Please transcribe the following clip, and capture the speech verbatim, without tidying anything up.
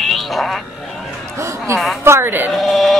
He farted.